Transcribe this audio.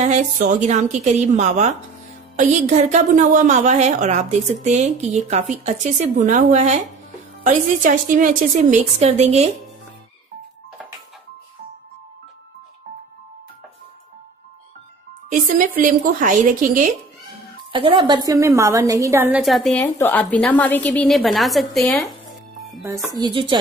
है 100 ग्राम के करीब मावा और ये घर का भुना हुआ मावा है और आप देख सकते हैं कि ये काफी अच्छे से भुना हुआ है और इसे चाशनी में अच्छे से मिक्स कर देंगे। इस समय फ्लेम को हाई रखेंगे। अगर आप बर्फियों में मावा नहीं डालना चाहते हैं तो आप बिना मावे के भी इन्हें बना सकते हैं। बस ये जो